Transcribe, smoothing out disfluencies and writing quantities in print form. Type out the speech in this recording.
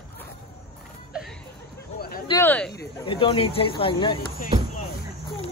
Do it. It don't even taste like nothing.